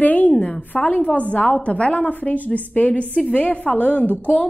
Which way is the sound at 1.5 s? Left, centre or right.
Left.